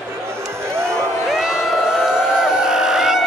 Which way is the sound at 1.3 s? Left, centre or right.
Centre.